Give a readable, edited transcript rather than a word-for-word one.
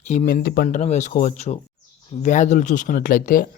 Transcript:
ఈ మెంతి పంటను వేసుకోవచ్చు. వ్యాధులు చూసుకున్నట్లయితే.